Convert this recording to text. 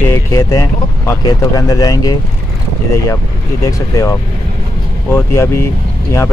ये खेत हैं, वहाँ खेतों के अंदर जाएंगे। ये देखिए आप, ये देख सकते हो आप, बहुत ही अभी यहाँ पे।